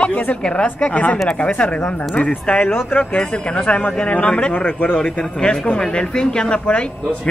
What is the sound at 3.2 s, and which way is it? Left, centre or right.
A man's voice, left.